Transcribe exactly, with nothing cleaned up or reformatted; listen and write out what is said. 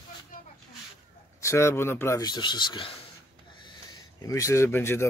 Trzeba było naprawić to wszystko. I myślę, że będzie dobrze.